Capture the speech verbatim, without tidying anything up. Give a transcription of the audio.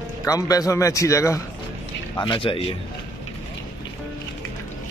कम पैसों में अच्छी जगह आना चाहिए।